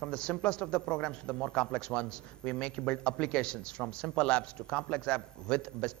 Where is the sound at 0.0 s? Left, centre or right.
Left.